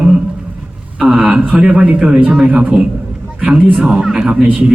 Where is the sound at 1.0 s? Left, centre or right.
Centre.